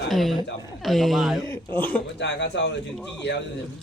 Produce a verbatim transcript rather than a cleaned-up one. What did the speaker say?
เออ เออ ผมจ่ายค่าเช่าเลยถึงจี้แล้วอยู่เนี่ย